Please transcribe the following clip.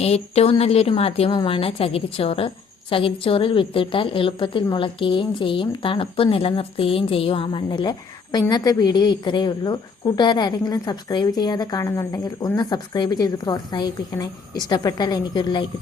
ഏറ്റവും നല്ലൊരു മാധ്യമമാണ് ചകിരിച്ചോറ്. ചകിരിച്ചോറിൽ വിത്തിട്ടാൽ എളുപ്പത്തിൽ മുളയ്ക്കുകയും ചെയ്യും, തണുപ്പ് നിലനിർത്തുകയും ചെയ്യും ആ മണ്ണിൽ. അപ്പോൾ ഇന്നത്തെ വീഡിയോ ഇത്രയേ ഉള്ളൂ. കൂട്ടുകാരാരെങ്കിലും സബ്സ്ക്രൈബ് ചെയ്യാതെ കാണുന്നുണ്ടെങ്കിൽ ഒന്ന് സബ്സ്ക്രൈബ് ചെയ്ത് പ്രോത്സാഹിപ്പിക്കണേ. ഇഷ്ടപ്പെട്ടാൽ എനിക്കൊരു ലൈക്ക്.